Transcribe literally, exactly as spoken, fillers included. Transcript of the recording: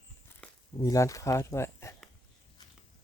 มีร้านค้าด้วย